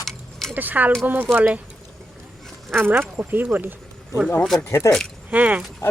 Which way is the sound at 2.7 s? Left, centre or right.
Right.